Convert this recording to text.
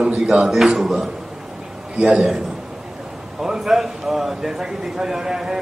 जी का आदेश होगा, किया जाएगा। पवन सर, जैसा कि देखा जा रहा है।